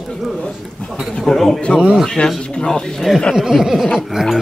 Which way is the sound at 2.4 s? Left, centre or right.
Left.